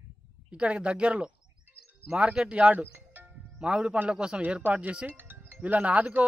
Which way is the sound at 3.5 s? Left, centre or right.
Centre.